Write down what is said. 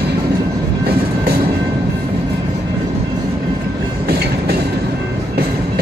(no speech)